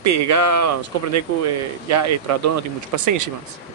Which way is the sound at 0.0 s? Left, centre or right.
Right.